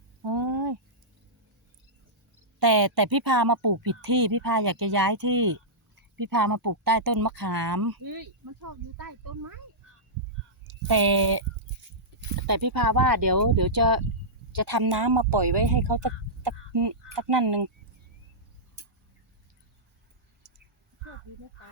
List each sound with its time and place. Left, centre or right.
0.2 s a sound: right
2.6 s speech: right
10.7 s speech: right